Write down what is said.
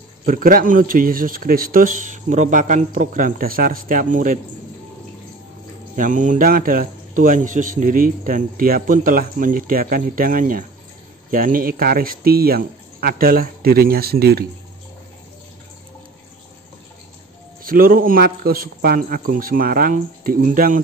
Bergerak menuju Yesus Kristus merupakan program dasar setiap murid. Yang mengundang adalah Tuhan Yesus sendiri dan Dia pun telah menyediakan hidangannya, yakni Ekaristi yang adalah dirinya sendiri. Seluruh umat Keuskupan Agung Semarang diundang.